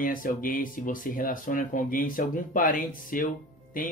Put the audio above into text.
Conhece alguém, se você relaciona com alguém, se algum parente seu tem.